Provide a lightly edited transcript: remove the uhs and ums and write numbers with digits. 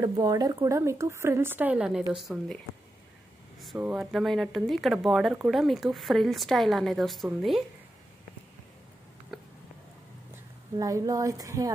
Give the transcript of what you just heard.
ఇక్కడ బార్డర్ కూడా మీకు ఫ్రిల్ స్టైల్ అనేది వస్తుంది. సో అర్థమైనట్టుంది. ఇక్కడ బార్డర్ కూడా మీకు ఫ్రిల్ స్టైల్ అనేది వస్తుంది. లైవ్లో అయితే.